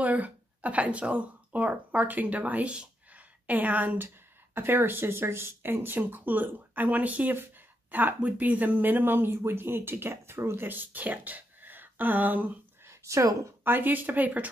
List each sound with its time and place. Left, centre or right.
0.0 s speech: right
4.6 s speech: right
10.7 s speech: right
12.8 s a sound: right
13.7 s speech: right